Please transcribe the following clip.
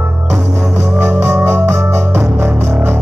(no speech)